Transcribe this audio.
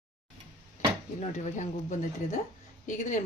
ಇಲ್ಲಿ ನೋಡ್ರಿ, ಇವಾಗ ಹೆಂಗೆ ಉಬ್ಬು ಬಂದೈತ್ರಿ ಇದು. ಈಗ ಇದನ್ನ.